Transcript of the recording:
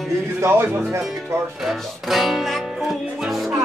He just always wants to have the guitar strapped on. Like old whiskey.